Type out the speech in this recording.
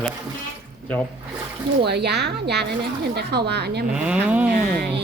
จบ หัวยานยานอันเนี้ยเห็นแต่เขาว่าอันเนี้ยมันจะพังง่าย